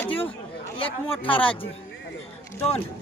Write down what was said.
राजू, एक मोठा राजू, दोन.